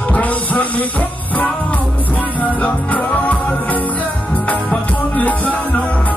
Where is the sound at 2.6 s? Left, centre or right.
Left.